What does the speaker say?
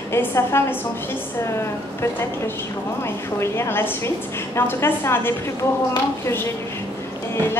Et sa femme et son fils peut-être le suivront, il faut lire la suite. Mais en tout cas, c'est un des plus beaux romans que j'ai lus. Et là,